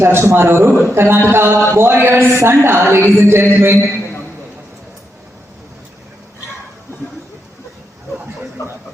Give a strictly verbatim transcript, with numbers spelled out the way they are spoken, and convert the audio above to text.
Rajkumar ಅವರು, Karnataka warriors ತಂಡ, ladies and gentlemen.